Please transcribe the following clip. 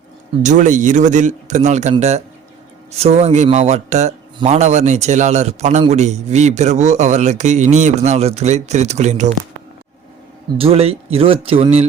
ஜூலை 20இல் பிறந்தநாள் கண்ட சிவகங்கை மாவட்ட மாணவரணி செயலாளர் பனங்குடி வி. பிரபு அவர்களுக்கு இனிய பிறந்தநாள் வாழ்த்துக்களை தெரிவித்துக் கொள்கின்றோம். ஜூலை 21இல்.